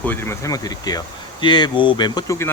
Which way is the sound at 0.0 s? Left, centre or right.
Centre.